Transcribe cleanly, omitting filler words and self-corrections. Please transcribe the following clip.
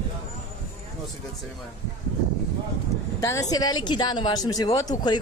Nosi dece ima. Danas je veliki dan u vašem životu, koliko